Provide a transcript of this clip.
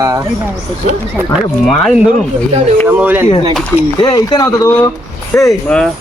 अरे मारीन धरून. ए, इथे नव्हता तो. ए.